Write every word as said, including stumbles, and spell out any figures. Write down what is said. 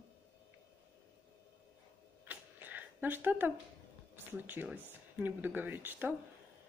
Но что-то случилось. Не буду говорить, что.